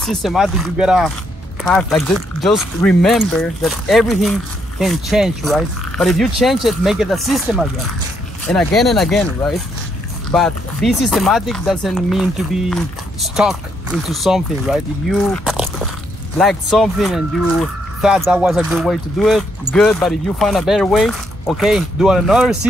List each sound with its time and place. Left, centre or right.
0.0 s speech: centre